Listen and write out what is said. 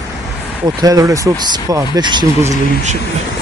Otel Resort Spa 5 yıldızlıymış.